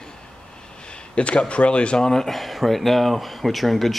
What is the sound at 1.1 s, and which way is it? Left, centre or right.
Speech, left.